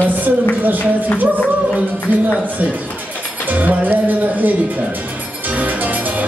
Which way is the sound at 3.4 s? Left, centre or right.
Right.